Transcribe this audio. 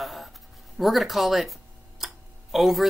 We're going to call it Over